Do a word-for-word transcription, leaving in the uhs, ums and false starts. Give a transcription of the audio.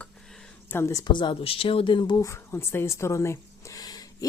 Там десь позаду ще один був, он з тієї сторони.